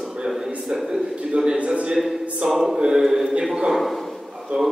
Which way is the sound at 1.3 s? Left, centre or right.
Right.